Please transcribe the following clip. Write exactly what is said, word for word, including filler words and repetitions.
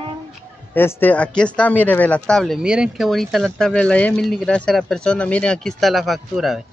Este, aquí está, mire, ve la tablet. Miren qué bonita la tablet de la Emily, gracias a la persona. Miren, aquí está la factura, ve.